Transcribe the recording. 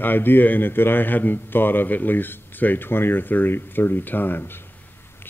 Idea in it that I hadn't thought of at least, say, 20 or 30 times.